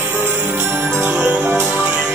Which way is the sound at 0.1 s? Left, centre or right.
Right.